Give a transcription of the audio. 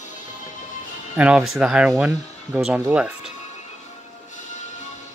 And obviously the higher one goes on the left.